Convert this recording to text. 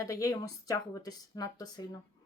дає йому стягуватись надто сильно.